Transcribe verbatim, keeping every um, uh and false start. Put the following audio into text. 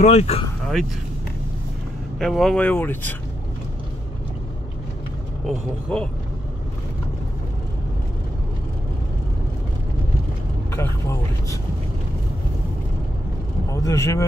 Trojka, ajde. Evo, ovo je ulica. Ohoho. Kakva ulica. Ovde žive.